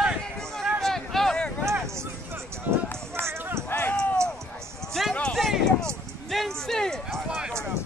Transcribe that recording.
Didn't see it. Didn't see it.